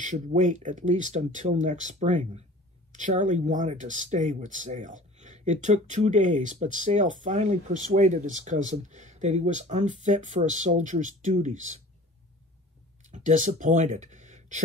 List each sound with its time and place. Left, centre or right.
0.0 s speech: right
13.0 s speech: right